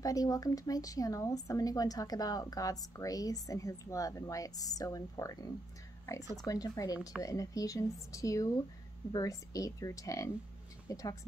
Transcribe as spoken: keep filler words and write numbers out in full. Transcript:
Everybody, welcome to my channel. So I'm gonna go and talk about God's grace and His love and why it's so important. All right, so let's go and jump right into it. In Ephesians two, verse eight through ten, it talks